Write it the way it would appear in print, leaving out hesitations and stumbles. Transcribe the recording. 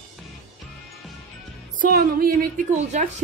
Soğanımı yemeklik olacak.